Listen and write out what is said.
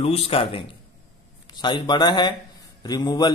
Loose कर देंगे। Size बड़ा है, रिमूवल।